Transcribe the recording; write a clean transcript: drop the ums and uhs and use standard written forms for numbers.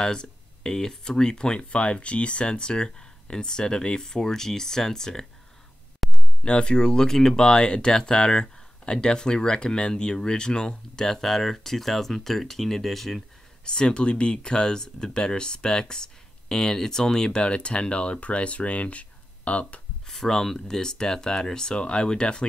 Has a 3.5G sensor instead of a 4G sensor. Now, if you were looking to buy a Deathadder, I definitely recommend the original Deathadder 2013 edition, simply because the better specs, and it's only about a $10 price range up from this Deathadder. So I would definitely